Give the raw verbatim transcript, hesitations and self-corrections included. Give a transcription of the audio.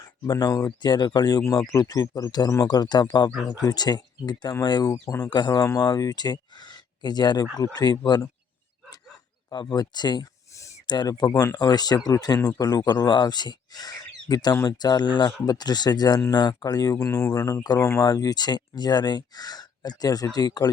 બનાવો. અત્યારે કળિયુગમાં પૃથ્વી પર ધર્મ કરતાં પાપ વધુ છે. ગીતામાં એવું પણ કહેવામાં આવ્યું છે કે જ્યારે પૃથ્વી પર પાપ વધશે ત્યારે ભગવાન અવશ્ય પૃથ્વીનું ભલું કરવા આવશે. ગીતામાં ચાર લાખ બત્રીસ હજારના કળિયુગનું વર્ણન કરવામાં આવ્યું છે. જ્યારે અત્યાર સુધી કળિયુગ.